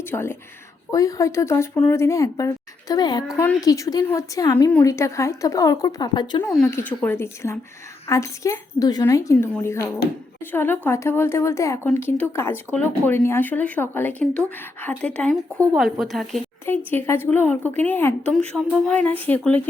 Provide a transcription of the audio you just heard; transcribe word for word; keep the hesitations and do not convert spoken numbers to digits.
চলে, ওই হয়তো দশ পনেরো দিনে একবার। তবে এখন কিছুদিন হচ্ছে আমি মুড়িটা খাই, তবে অর্কর পাপার জন্য অন্য কিছু করে দিচ্ছিলাম। আজকে দুজনেই কিন্তু মুড়ি খাবো। চলো কথা বলতে বলতে এখন কিন্তু কাজগুলো করে নিই। আসলে সকালে কিন্তু হাতে টাইম খুব অল্প থাকে, তাই যে কাজগুলো অর্ককে নিয়ে একদম সম্ভব হয় না সেগুলো।